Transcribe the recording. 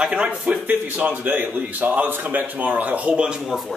I can write 50 songs a day at least. I'll just come back tomorrow. I'll have a whole bunch more for